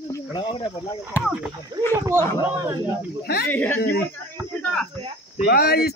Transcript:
22।